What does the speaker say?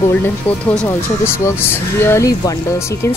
Golden pothos also, this works really wonders. You can